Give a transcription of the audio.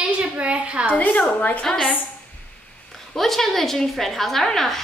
Gingerbread house. Do they don't like us? Okay. We'll check the gingerbread house. I don't know.